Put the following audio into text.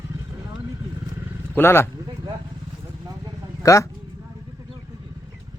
कुणाला का?